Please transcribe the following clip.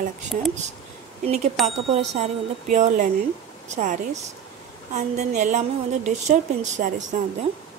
Collections. இன்றைக்கி பார்க்க போகிற சாரீ வந்து pure linen sarees. And then எல்லாமே வந்து டிஜிட்டல் பிரிண்ட் சாரீஸ் தான் அது.